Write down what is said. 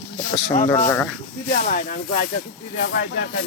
কত সুন্দর জায়গা।